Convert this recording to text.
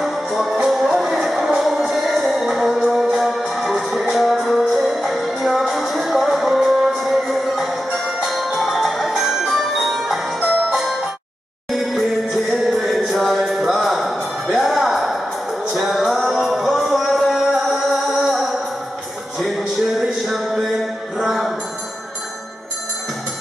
Gin, sherry, champagne, rum.